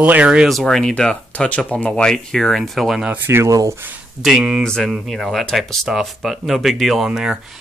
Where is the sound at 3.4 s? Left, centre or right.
Right.